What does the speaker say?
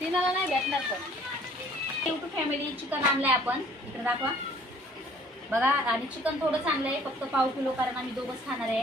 तिनाला नाही भेटणार पण. YouTube family, chicken आणलंय आपण, इकडे दाखवा बघा. आणि चिकन थोडंच आणलंय, फक्त पाव किलो, कारण आम्ही दोघंच खाणार आहे.